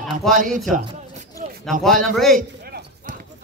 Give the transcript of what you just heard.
Nakuha ni Incha. Nakuha number 8.